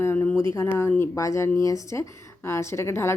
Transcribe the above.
মুদিখানা বাজার নিয়ে এসছে, আর সেটাকে ঢালার।